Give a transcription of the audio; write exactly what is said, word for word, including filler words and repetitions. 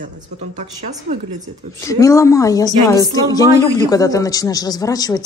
Вот он так сейчас выглядит вообще. Не ломай, я знаю. Не ты- я не люблю, когда ты начинаешь разворачивать.